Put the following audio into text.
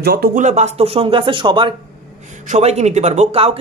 যতগুলো বাস্তব সংখ্যা আছে সবাইকে নিতে পারবো, কাউকে।